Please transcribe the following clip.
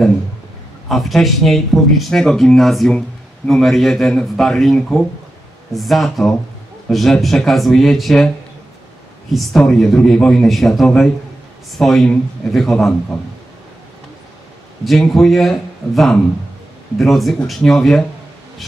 A wcześniej Publicznego Gimnazjum nr 1 w Barlinku za to, że przekazujecie historię II wojny światowej swoim wychowankom. Dziękuję Wam, drodzy uczniowie.